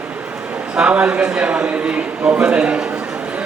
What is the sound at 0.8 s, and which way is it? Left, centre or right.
A man's voice, centre.